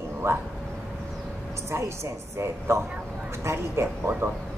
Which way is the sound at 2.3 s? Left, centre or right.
Right.